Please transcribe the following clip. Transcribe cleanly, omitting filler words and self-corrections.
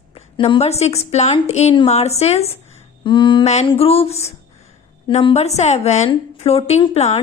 Number 6, plant in marshes, mangroves. Number 7, floating plant.